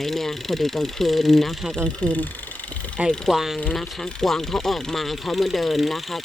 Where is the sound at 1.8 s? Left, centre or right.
Left.